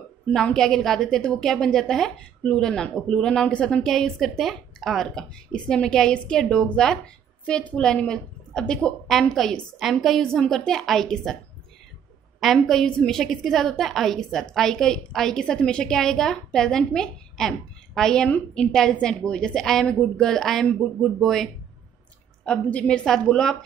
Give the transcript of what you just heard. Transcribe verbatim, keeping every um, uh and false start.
Noun के आगे लगा देते हैं तो वो क्या बन जाता है? Plural noun. और प्लूरल नाउन के साथ हम क्या यूज़ करते हैं? आर का। इसलिए हमने क्या यूज़ किया? Dogs are faithful animal. अब देखो एम का यूज़, एम का यूज़ हम करते हैं आई के साथ। एम का यूज़ हमेशा किसके साथ होता है? आई के साथ। आई का आई के साथ हमेशा क्या आएगा प्रेजेंट में? Am. I am intelligent boy, जैसे I am a good girl, I am good boy. अब मुझे मेरे साथ बोलो आप।